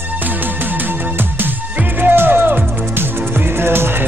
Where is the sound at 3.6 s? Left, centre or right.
Right.